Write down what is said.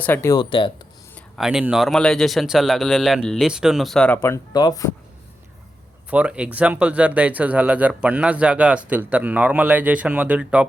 साठी होत्यात आणि नॉर्मलायझेशनच्या लागलेल्या लिस्टनुसार आपण top, for example जर द्यायचं झालं, जर 50 जागा असतील तर नॉर्मलायझेशनमधील टॉप.